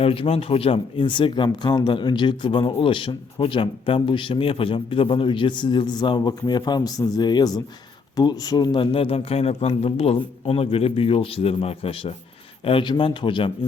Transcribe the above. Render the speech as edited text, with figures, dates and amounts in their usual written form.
Ercüment Hocam Instagram kanalından öncelikle bana ulaşın. Hocam ben bu işlemi yapacağım. Bir de bana ücretsiz yıldızname bakımı yapar mısınız diye yazın. Bu sorunlar nereden kaynaklandığını bulalım. Ona göre bir yol çizelim arkadaşlar. Ercüment Hocam.